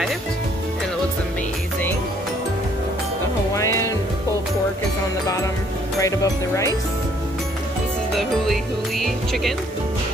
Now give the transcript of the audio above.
And it looks amazing. The Hawaiian pulled pork is on the bottom right above the rice. This is the huli huli chicken.